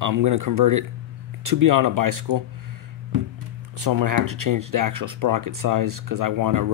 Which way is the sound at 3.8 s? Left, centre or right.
Right.